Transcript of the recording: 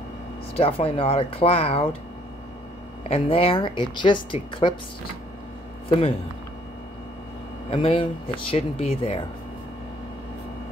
It's definitely not a cloud. And there, it just eclipsed the moon. A moon that shouldn't be there.